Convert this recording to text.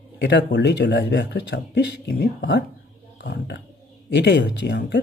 এটা করলেই চলে আসবে 126 কিমি পার ঘন্টা। এটাই হচ্ছে এই অঙ্কের।